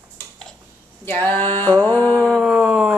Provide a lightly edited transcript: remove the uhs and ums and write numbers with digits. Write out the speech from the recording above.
Yeah. Oh.